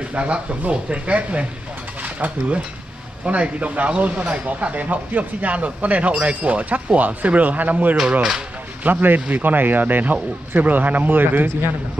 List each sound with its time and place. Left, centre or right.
0.0 s speech: right
2.0 s a sound: right
3.3 s speech: right
8.2 s speech: centre
8.8 s speech: right